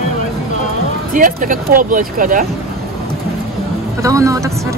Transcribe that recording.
Тесто как облачко, да? Потом оно вот так.